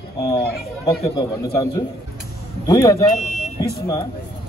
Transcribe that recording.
वक्तव्य भन्न चाहन्छु। 2020मा।